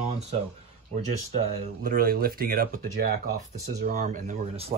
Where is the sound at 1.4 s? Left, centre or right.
Centre.